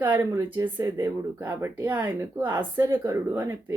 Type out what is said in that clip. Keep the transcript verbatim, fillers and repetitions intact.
కార్యములు చేసే దేవుడు కాబట్టి ఆయనకు ఆశ్చర్యకరుడు అనే పేరు.